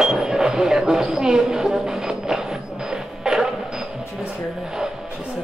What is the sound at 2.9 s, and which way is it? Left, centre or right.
Printer, centre.